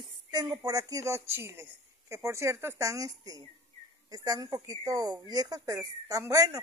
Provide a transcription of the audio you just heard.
Tengo por aquí dos chiles, que por cierto están un poquito viejos, pero están buenos.